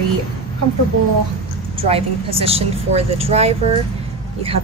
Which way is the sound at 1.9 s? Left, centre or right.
Centre.